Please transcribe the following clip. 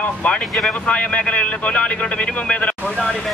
വാണിജ്യ വ്യവസായ മേഖലയിലെ തൊഴിലാളികളുടെ മിനിമം വേതനം തൊഴിലാളി.